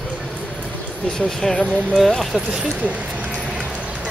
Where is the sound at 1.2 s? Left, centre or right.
Centre.